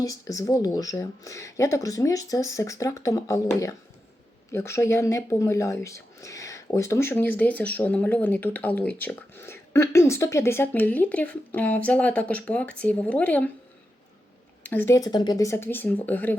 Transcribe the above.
Зволожує. Я так розумію, що це з екстрактом алоє, якщо я не помиляюсь. Ось, тому що мені здається, що намальований тут алойчик. 150 мл. Взяла також по акції в Аврорі. Здається, там 58 гривень.